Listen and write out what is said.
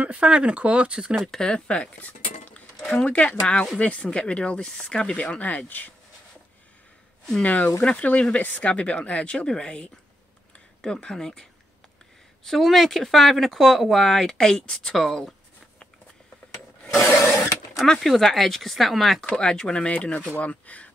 5 1/4 is going to be perfect. Can we get that out of this and get rid of all this scabby bit on edge? No, we're going to have to leave a bit of scabby bit on edge. It'll be right. Don't panic. So we'll make it 5 1/4 wide, 8 tall. I'm happy with that edge because that was my cut edge when I made another one.